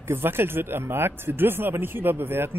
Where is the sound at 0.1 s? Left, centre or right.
Right.